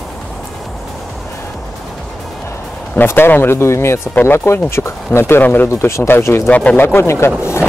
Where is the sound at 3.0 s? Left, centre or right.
Left.